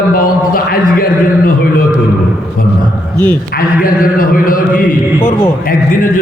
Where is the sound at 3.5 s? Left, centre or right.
Left.